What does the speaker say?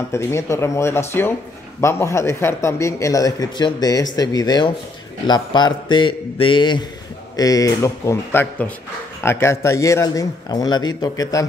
Mantenimiento, remodelación. Vamos a dejar también en la descripción de este video la parte de los contactos. Acá está Geraldine a un ladito. ¿Qué tal?